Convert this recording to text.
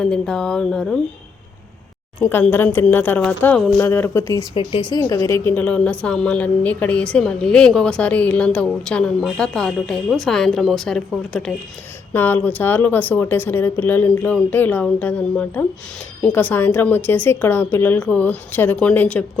తింటా ఉన్నారు. ఇంకా అందరం తిన్న తర్వాత ఉన్నది వరకు తీసి పెట్టేసి ఇంకా వేరే గిన్నెలో ఉన్న సామాన్లన్నీ కడిగేసి మళ్ళీ ఇంకొకసారి ఇల్లంతా ఊడ్చాను అనమాట. థర్డ్ టైము, సాయంత్రం ఒకసారి ఫోర్త్ టైం, 4 సార్లు కసు కొట్టేసాను. ఈరోజు పిల్లలు ఇంట్లో ఉంటే ఇలా ఉంటుంది అనమాట. ఇంకా సాయంత్రం వచ్చేసి ఇక్కడ పిల్లలకు చదువుకోండి అని చెప్పుకుంటూ.